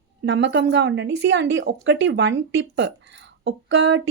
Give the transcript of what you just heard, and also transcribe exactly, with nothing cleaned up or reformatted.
నమ్మకంగా ఉండండి. సీ అండి, ఒక్కటి వన్ టిప్ ఒక్క.